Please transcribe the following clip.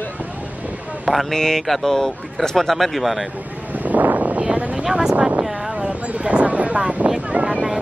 Panik atau respon sampean gimana itu? Ya tentunya waspada, walaupun tidak sampai panik, karena.